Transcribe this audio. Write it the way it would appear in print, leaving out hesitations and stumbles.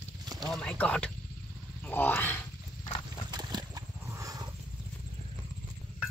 Oh my God. Wow.